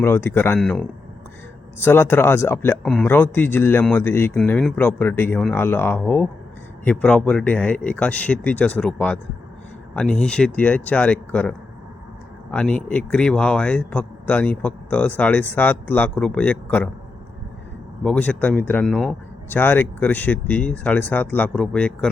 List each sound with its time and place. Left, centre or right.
0.0 s a man's voice: centre
18.0 s a man's voice: centre